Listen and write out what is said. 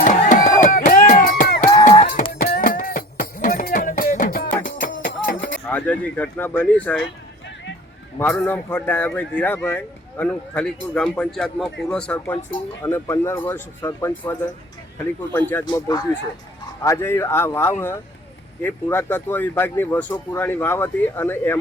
આજે જે ઘટના બની સાહેબ, મારું નામ ખોટ ડાયાભાઈ ધીરાભાઈ અને હું ખલીકપુર ગ્રામ પંચાયતમાં પૂર્વ સરપંચ છું અને 15 વર્ષ સરપંચ પદ ખલીકપુર પંચાયતમાં ભોગવ્યું છે. આજે આ વાવ એ પુરાતત્વ વિભાગની વર્ષો પુરાણી વાવ હતી અને એમ.